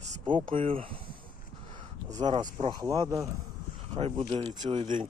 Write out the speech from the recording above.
Спокою. Зараз прохлада. Хай буде і цілий день.